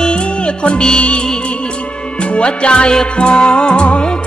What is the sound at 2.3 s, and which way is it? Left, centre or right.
Music, left.